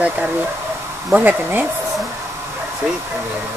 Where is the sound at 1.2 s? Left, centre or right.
Right.